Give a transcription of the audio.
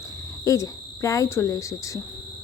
এই যে প্রায় চলে এসেছি।